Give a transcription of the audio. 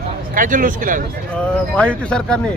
काय जल्लोष केला? महायुती सरकारने.